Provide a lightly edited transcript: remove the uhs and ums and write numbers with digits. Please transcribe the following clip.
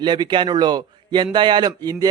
ലഭിക്കാനുള്ളൂ. എന്തായാലും ഇന്ത്യ.